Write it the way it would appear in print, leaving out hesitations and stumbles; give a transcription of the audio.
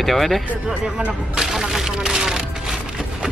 Coba deh. Coba lihat mana kantongan yang mana.